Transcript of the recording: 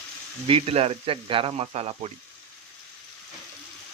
வீட்டில் அரைச்ச கரம் மசாலா பொடி.